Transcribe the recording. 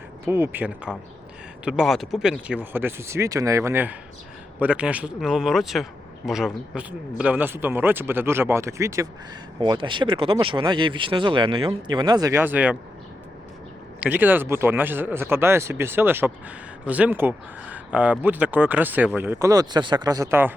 Пуп'янка. Тут багато пуп'янків виходить суцвіть у неї, вони буде, звісно, в минулому році, може, буде в наступному році буде дуже багато квітів. От. А ще прикол в тому, що вона є вічно зеленою і вона зав'язує не тільки зараз бутон, вона ще закладає собі сили, щоб взимку бути такою красивою. І коли от ця вся красота.